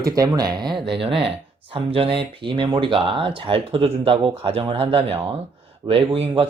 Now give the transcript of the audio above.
그렇기 때문에 내년에 삼전의 비메모리가 잘 터져준다고 가정을 한다면 외국인과